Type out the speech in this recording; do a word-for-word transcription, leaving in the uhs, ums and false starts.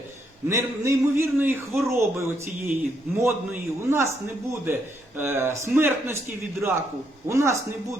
неймовірної хвороби оцієї модної, у нас не буде е, смертності від раку, у нас не буде.